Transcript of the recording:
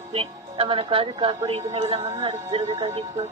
ನಮ್ಮನ್ನು ಕಾದು ಕಾಪಾಡಿ ಈ ದಿನವೆಲ್ಲ ಮುನ್ನಡೆಸಿರುವುದಕ್ಕಾಗಿ.